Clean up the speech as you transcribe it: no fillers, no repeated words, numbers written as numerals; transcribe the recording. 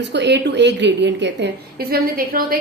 इसको A to A gradient कहते हैं। इसमें हमने देखना होता है।